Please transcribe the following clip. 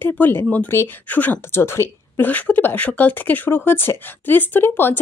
বললেন মন্ত্রী সুশান্ত চৌধুরী। বৃহস্পতিবার সকাল থেকে শুরু হয়েছে ত্রিস্তরীয়।